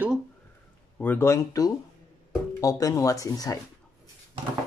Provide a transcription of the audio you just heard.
We're going to open what's inside.